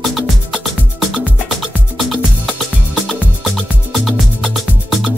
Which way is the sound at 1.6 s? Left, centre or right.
Centre.